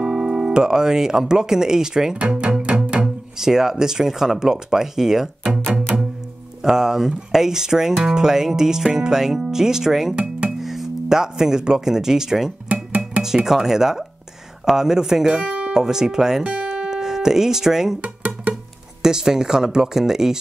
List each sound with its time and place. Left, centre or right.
0.0 s speech: centre
2.1 s speech: right; by 5.3 s centre
5.9 s music: centre
6.6 s speech: centre
12.6 s music: right
13.2 s speech: centre
16.6 s guitar: centre
18.0 s music: right
19.0 s speech: centre